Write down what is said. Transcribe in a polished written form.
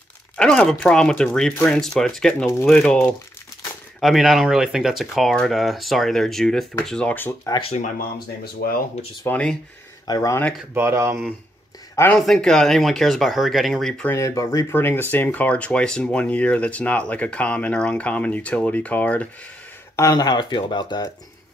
I don't have a problem with the reprints, but it's getting a little... I mean, I don't really think that's a card. Sorry there, Judith, which is actually my mom's name as well, which is funny, ironic. But I don't think anyone cares about her getting reprinted, but reprinting the same card twice in 1 year that's not like a common or uncommon utility card, I don't know how I feel about that.